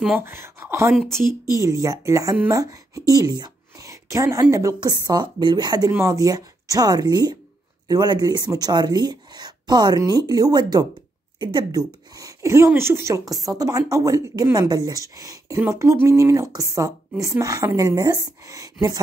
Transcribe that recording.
Auntie إيليا، العمة إيليا. كان عندنا بالقصة بالوحدة الماضية تشارلي، الولد اللي اسمه تشارلي، بارني اللي هو الدب، الدبدوب. اليوم نشوف شو القصة. طبعا أول قبل ما نبلش، المطلوب مني من القصة نسمعها من المس، نفهم.